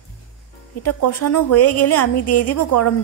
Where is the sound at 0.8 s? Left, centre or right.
Left.